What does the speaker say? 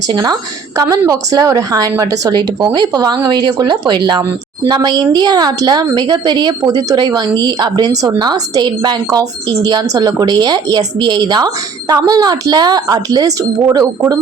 நினச்சிங்கன்னா கமெண்ட் பாக்ஸில் ஒரு ஹேண்ட் மட்டும் சொல்லிட்டு போங்க. இப்போ வாங்க வீடியோக்குள்ளே போயிடலாம். நம்ம இந்திய நாட்டில் மிகப்பெரிய பொதுத்துறை வங்கி அப்படின்னு சொன்னால் state bank of இந்தியான்னு சொல்லக்கூடிய எஸ்பிஐ தான். தமிழ்நாட்டில் அட்லீஸ்ட் ஒரு குடும்ப